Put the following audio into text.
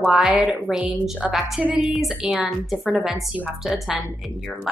Wide range of activities and different events you have to attend in your life.